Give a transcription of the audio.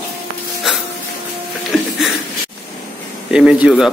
MA geography.